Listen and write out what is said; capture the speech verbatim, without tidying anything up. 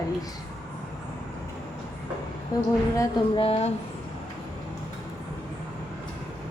তো বন্ধুরা, তোমরা।